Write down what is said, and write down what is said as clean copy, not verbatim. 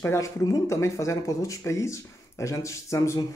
Espalhados por o mundo, também fizeram para os outros países. A gente fizemos.